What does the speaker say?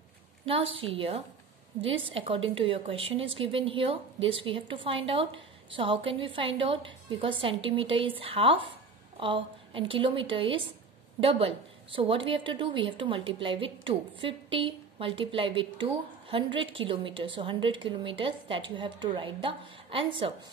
Now see here, this according to your question is given here. This we have to find out. So how can we find out? Because centimeter is half and kilometer is double. So what we have to do? We have to multiply with 2. 50 multiply with 2, 100 kilometers. So 100 kilometers, that you have to write the answer.